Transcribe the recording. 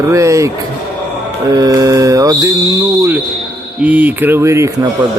Рейк 1-0 і Кривий Ріг нападає.